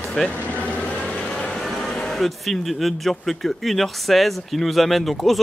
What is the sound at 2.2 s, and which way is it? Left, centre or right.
Speech, centre.